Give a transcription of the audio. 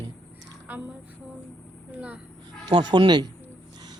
আমার ফোন না। তোমার ফোন নেই?